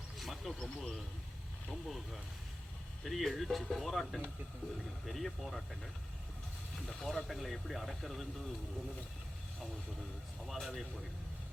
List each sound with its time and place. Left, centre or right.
0.2 s a sound: centre
0.6 s speech: centre
10.4 s speech: centre